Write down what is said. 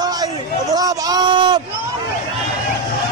إضراب عام.